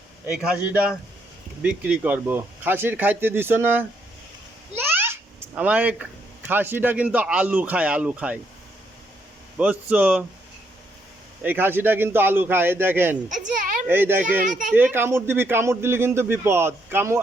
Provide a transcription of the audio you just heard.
এই খাসিটা বিক্রি করব। খাসির খাইতে দিছো না? আমার এই খাসিটা কিন্তু আলু খায়, আলু খায়, বুঝছো? এই খাসিটা কিন্তু আলু খায়। এই দেখেন, এই দেখেন, এ কামড় দিবি, কামড় দিলে কিন্তু বিপদ। কামড়।